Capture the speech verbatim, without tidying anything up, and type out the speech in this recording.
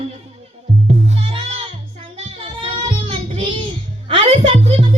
सांगा, संत्री मंत्री. अरे, संत्री.